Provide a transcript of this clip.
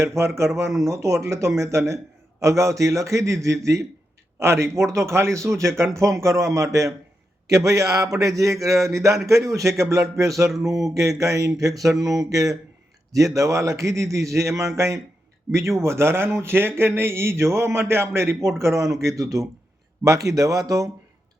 ફેરફાર કરવાનું નહોતું, એટલે તો મેં તને અગાઉથી લખી દીધી હતી. આ રિપોર્ટ તો ખાલી શું છે, કન્ફર્મ કરવા માટે કે ભાઈ, આ આપણે જે નિદાન કર્યું છે કે બ્લડ પ્રેશરનું કે કાંઈ ઇન્ફેક્શનનું કે જે દવા લખી દીધી છે એમાં કાંઈ બીજું વધારાનું છે કે નહીં, એ જોવા માટે આપણે રિપોર્ટ કરવાનું કીધું હતું. બાકી દવા તો.